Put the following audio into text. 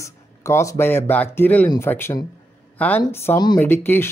Caused by a bacterial infection and some medication.